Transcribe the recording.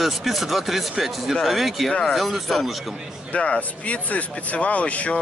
Спицы 2,35 из нержавейки, да, они сделаны солнышком. Да, спицы спицевал еще